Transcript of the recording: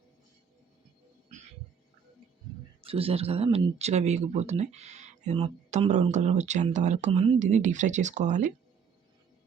చూసారు కదా, మంచిగా వేగిపోతున్నాయి. ఇది మొత్తం బ్రౌన్ కలర్ వచ్చేంత వరకు మనం దీన్ని డీప్ ఫ్రై చేసుకోవాలి.